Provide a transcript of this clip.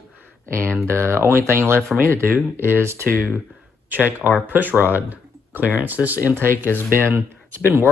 And only thing left for me to do is to check our pushrod clearance. This intake has been, it's been